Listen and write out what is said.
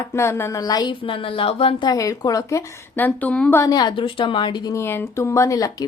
ನನ್ನ ಲೈಫ್, ನನ್ನ ಲವ್ ಅಂತ ಹೇಳ್ಕೊಳ್ಳೋಕೆ ನಾನು ತುಂಬಾನೇ ಅದೃಷ್ಟ ಮಾಡಿದ್ದೀನಿ ಆ್ಯಂಡ್ ತುಂಬಾನೇ ಲಕ್ಕಿ.